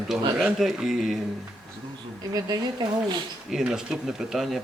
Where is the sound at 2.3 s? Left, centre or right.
Right.